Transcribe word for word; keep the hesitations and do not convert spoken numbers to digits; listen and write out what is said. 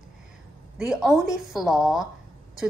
The only flaw to